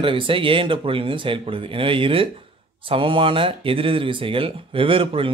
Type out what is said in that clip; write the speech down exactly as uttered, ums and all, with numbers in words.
என்ற விசை ஏ என்ற பொருளின் மீது செயல்படுது. எனவே இரு சமமான எதிரெதிர் விசைகள் வெவ்வேறு பொருளின்.